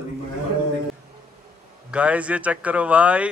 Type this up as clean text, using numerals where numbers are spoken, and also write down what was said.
Guys ये check करो भाई।